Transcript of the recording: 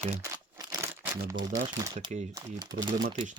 Набалдашник такий і проблематичний.